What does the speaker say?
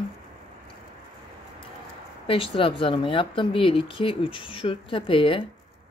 5 trabzanımı yaptım. 1 2 3 şu tepeye.